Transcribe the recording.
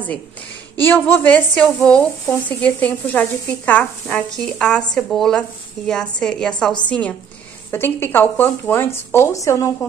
E eu vou ver se eu vou conseguir tempo já de picar aqui a cebola e a salsinha. Eu tenho que picar o quanto antes, ou se eu não